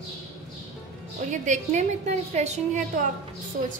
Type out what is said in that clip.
और ये देखने में इतना रिफ़्रेशिंग है तो आप सोच।